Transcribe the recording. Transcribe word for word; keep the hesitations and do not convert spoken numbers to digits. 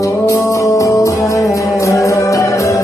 (no speech)